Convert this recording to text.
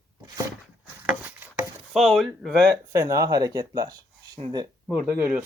Faul ve fena hareketler. Şimdi burada görüyorsunuz.